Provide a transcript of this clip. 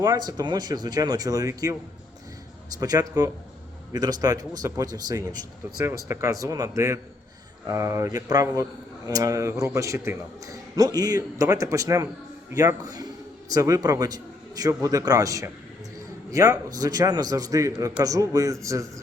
Відбувається, тому що, звичайно, у чоловіків спочатку відростають вуса, потім все інше. Тобто це ось така зона, де, як правило, груба щетина. Ну і давайте почнемо, як це виправити, що буде краще. Я, звичайно, завжди кажу, ви це.